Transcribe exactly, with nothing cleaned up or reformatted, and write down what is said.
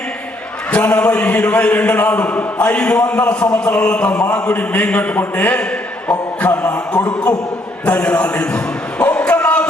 జనవరి ఇరవై రెండు నాడు ఐదు వందల సంవత్సరాలతో మా గుడి మేం కట్టుకుంటే ఒక్క నా కొడుకు దయ రాలేదు, ఒక్క నా.